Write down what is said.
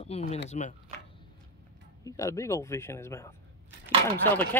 Something in his mouth. He got a big old fish in his mouth. He got himself a cat.